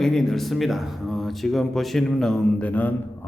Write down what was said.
굉장히 넓습니다. 지금 보시는 데는